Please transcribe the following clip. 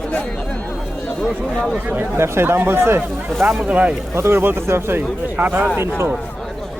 ব্যবসায়ী দাম বলছে? দাম বলছে ভাই। কত করে বলতেছে ব্যবসায়ী? 7300।